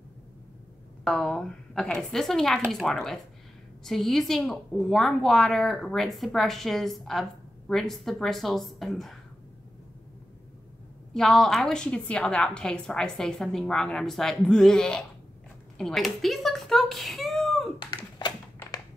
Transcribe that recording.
Oh, okay, so this one you have to use water with. So using warm water, rinse the brushes rinse the bristles. Y'all, I wish you could see all the outtakes where I say something wrong and I'm just like, bleh. Anyways, these look so cute.